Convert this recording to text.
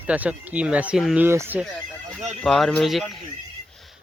আচ্ছা, কি মেশিন নিয়ে এসছে, পাওয়ার মিউজিক।